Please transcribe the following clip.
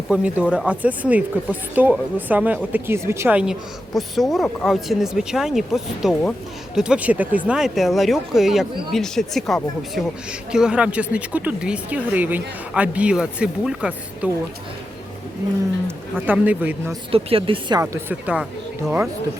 Помідори, а це сливки по 100, саме отакі звичайні по 40, а оці незвичайні по 100. Тут взагалі такий, знаєте, ларьок, як більше цікавого всього. Кілограм чесничку тут 200 гривень, а біла цибулька 100. А там не видно, 150 ось ота. Да, 150.